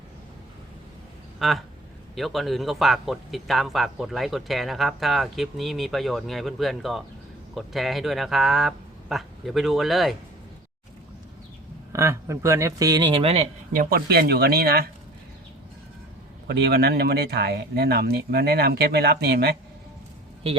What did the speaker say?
อ่ะเดี๋ยวก่อนอื่นก็ฝากกดติดตามฝากกดไลค์กดแชร์นะครับ ถ้าคลิปนี้มีประโยชน์ไงเพื่อนๆก็กดแชร์ให้ด้วยนะครับไปเดี๋ยวไปดูกันเลย อ่ะเพื่อนๆ FC นี่เห็นไหมเนี่ยยังปนเปี้ยนอยู่กันนี่นะ พอดีวันนั้นยังไม่ได้ถ่ายแนะนำนี่มาแนะนำเคล็ดไม่ลับนี่เห็นไหม ที่